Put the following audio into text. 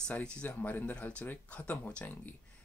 सारी चीज़ें हमारे अंदर हलचलें ख़त्म हो जाएंगी।